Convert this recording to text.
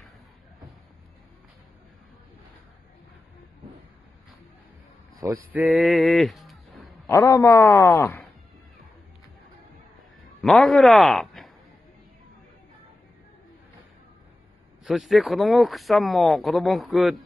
そして、あらまあ、マフラー。そして子供服さんも子供服。